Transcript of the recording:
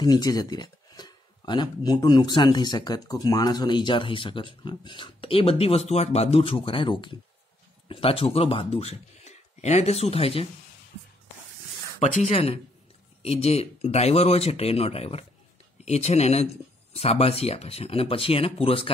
નીચે જતી રહેત અને મોટું નુકસાન થઈ શકત, કોઈક માણસોને ઈજા થઈ શકત. તો એ બધી વસ્તુ આ બહાદુર છોકરાએ રોકી. તો આ છોકરો બહાદુર છે. એના લીધે શું થાય છે પછી છે ને, એ જે ડ્રાઈવર હોય છે, ટ્રેનનો ડ્રાઈવર, એ છે ને એને શાબાશી આપે છે અને પછી એને પુરસ્કાર.